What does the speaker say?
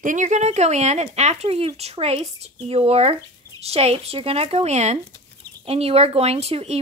Then you're going to go in, and after you've traced your shapes, you're going to go in and you are going to